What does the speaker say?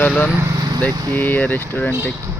চলুন দেখি রেস্টুরেন্টে কি।